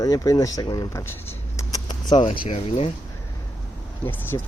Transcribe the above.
No nie powinno się tak na nią patrzeć. Co ona ci robi, nie? Nie chce cię.